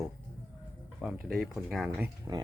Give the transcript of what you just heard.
ว่ามันจะได้ผลงานไหมเนี่ย